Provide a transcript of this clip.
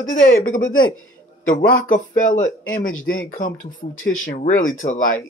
The Roc-A-Fella image didn't come to fruition really till like